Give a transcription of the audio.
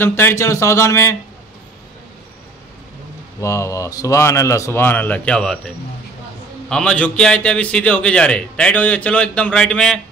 एकदम टाइट चलो, सावधान में। वाह वाह, सुभान अल्लाह, सुभान अल्लाह, क्या बात है। हम झुक के आए थे, अभी सीधे होके जा रहे। टाइट हो जाए, चलो एकदम राइट में।